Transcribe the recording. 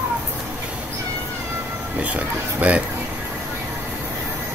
Make sure I get the back.